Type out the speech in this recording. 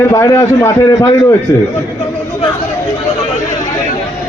বাইরে আসুন, মাঠে রেফারি রয়েছে।